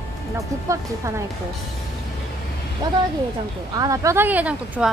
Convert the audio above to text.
나 국밥집 하나 있고, 뼈다귀 해장국. 아, 나 뼈다귀 해장국 좋아.